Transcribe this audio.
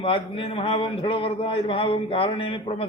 వాగ్నే నమః. ఓం దృఢవ్రతాయ నమః. ఓం కాలనేమి ప్రమద.